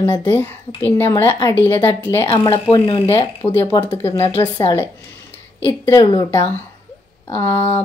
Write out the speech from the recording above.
പിന്നെ നമ്മളെ അടിയിലെ തട്ടിലെ നമ്മളെ പൊന്നൂന്റെ പുതിയ പുറത്തേക്ക് ഇടുന്ന ഡ്രസ്സുകൾ ഇത്രയേ ഉള്ളൂ കേട്ടോ.